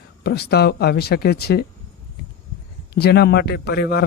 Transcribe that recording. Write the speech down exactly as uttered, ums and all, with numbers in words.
પ્રસ્તાવ આવી શકે છે, જેના માટે પરિવાર.